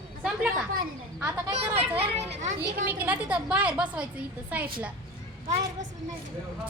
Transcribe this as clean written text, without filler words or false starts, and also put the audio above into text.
संपलं का? आता काय करायचं, एकमेकीला तिथं बाहेर बसवायचं, इथं साईडला. बाहेर बसून नाही.